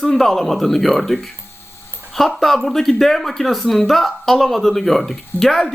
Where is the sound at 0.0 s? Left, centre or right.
Centre.